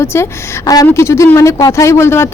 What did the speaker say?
হচ্ছে। আর আমি কিছুদিন মানে কথাই বলতে পারতাম।